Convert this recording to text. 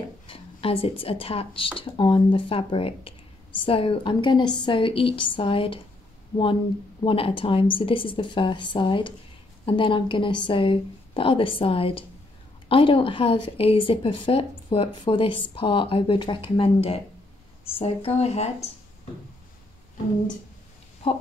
As it's attached on the fabric. So I'm going to sew each side one at a time. So this is the first side, and then I'm going to sew the other side. I don't have a zipper foot, but for this part I would recommend it. So go ahead and pop.